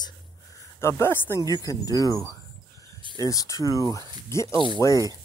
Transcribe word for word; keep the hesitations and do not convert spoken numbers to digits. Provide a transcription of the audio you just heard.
The best thing you can do is to get away.